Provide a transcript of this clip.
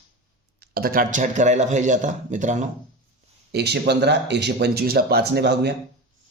आता काटछाट करायला पाहिजे आता मित्रांनो. 115, 125ला 5ने भागूया.